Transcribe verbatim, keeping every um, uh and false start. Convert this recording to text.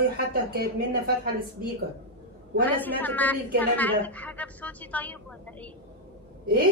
حتى كانت منا فاتحة ال speaker وأنا سمعت ماشي، سمع- كل الكلام ده. سمعتك حاجة بصوتي طيب ولا إيه؟ إيه؟